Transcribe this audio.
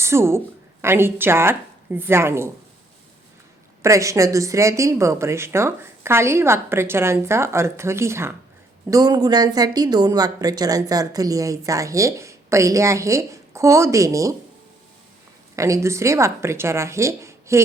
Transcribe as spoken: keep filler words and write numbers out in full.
सुख आणि चार, जाणे. प्रश्न दुसऱ्यातील ब प्रश्न, खालील वाक्प्रचारांचा अर्थ लिहा. दोन गुणांसाठी दोन वाक्प्रचारांचा अर्थ लिहायचा आहे. पहिले आहे खो देणे आणि दुसरे वाक्प्रचार आहे हे.